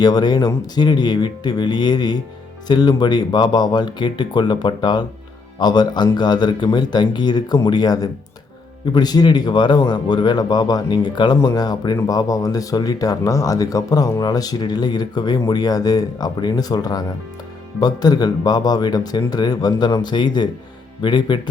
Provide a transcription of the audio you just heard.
எவரேனும் சீரடியை விட்டு வெளியேறி செல்லும்படி பாபாவால் கேட்டுக்கொள்ளப்பட்டால் அவர் அங்கு அதற்கு மேல் தங்கியிருக்க முடியாது. இப்படி ஷீரடிக்கு வரவங்க ஒருவேளை பாபா நீங்கள் கிளம்புங்க அப்படின்னு பாபா வந்து சொல்லிட்டார்னா அதுக்கப்புறம் அவங்களால ஷீரடியில் இருக்கவே முடியாது அப்படின்னு சொல்கிறாங்க. பக்தர்கள் பாபாவிடம் சென்று வந்தனம் செய்து விடை பெற்று.